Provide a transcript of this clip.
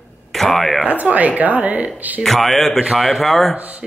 Kaya. That's why I got it. Kaya? The Kaya power?